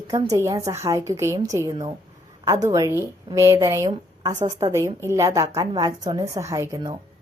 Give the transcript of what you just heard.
നീക്കം ചെയ്യാൻ സഹായിക്കുകയും ചെയ്യുന്നു. അതുവഴി വേദനയും അസ്വസ്ഥതയും ഇല്ലാതാക്കാൻ വാക്സോണിൽ സഹായിക്കുന്നു.